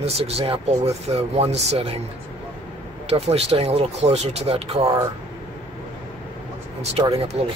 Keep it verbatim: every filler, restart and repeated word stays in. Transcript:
In this example with the one setting, definitely staying a little closer to that car and starting up a little.